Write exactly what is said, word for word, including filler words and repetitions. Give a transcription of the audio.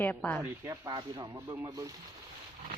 ปลา นี่แค่ปลาพี่น้องมาเบิ้งมาเบิ้ง